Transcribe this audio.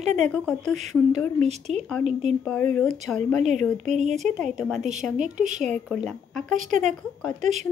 এটা দেখো কত সুন্দর মিষ্টি, অনেকদিন পর রোদ ঝলমলে রোদ বেরিয়েছে, তাই তোমাদের সঙ্গে একটু শেয়ার করলাম। আকাশটা দেখো কত সুন্দর।